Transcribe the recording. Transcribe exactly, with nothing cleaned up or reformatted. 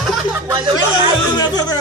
One of a kind.